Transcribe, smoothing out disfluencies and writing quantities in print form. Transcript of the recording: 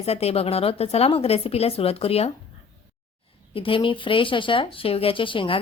ते बघणार आहोत. तर चला मग रेसिपीला सुरुवात करूया. इथे मी फ्रेश अशा शेवग्याच्या शेंगा.